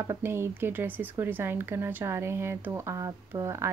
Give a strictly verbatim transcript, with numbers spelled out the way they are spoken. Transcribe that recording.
आप अपने ईद के ड्रेसेस को डिज़ाइन करना चाह रहे हैं तो आप।